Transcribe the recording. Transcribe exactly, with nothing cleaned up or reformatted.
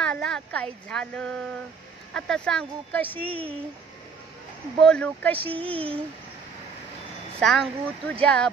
काय झालं? आता सांगू कशी, बोलू कशी, सांगू तुझ्या.